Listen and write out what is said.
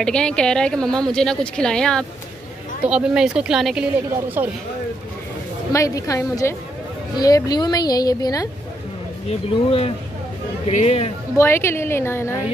बैठ गए हैं, कह रहा है कि मम्मा मुझे ना कुछ खिलाएं आप, तो अभी मैं इसको खिलाने के लिए लेके जा रही हूँ। सॉरी भाई दिखाएं मुझे, ये ब्लू में ही है, ये भी है ना? ये ब्लू है, ग्रे है, बॉय के लिए लेना है ना।